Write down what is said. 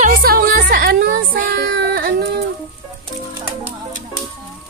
Sausaw nga sa ano.